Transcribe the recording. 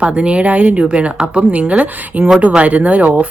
17,000 രൂപയാണ്. അപ്പം നിങ്ങൾ ഇങ്ങോട്ട് വരുന്നവർ